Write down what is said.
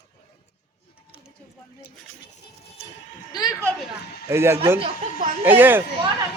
এই যে একজন, এই যে।